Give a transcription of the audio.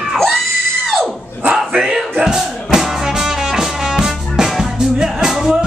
Woo! I feel good. I knew that I would.